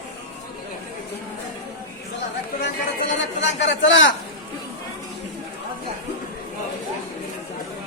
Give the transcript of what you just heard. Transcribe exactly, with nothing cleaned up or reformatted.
रक्तदान करा, चला, रक्तदान करा, चला.